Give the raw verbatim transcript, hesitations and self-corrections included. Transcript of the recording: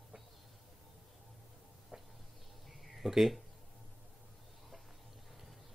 Okay.